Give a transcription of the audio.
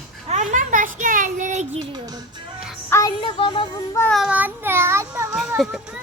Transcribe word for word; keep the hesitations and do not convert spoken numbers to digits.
Ama ben başka yerlere giriyorum. Anne bana bundan al anne. Anne bana bundan.